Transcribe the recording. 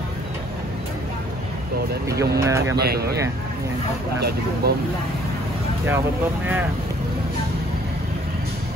Cô đến Chị Dung ra mở cửa kìa. Chào chị Bùm Bùm. Chào Bùm Bùm nha.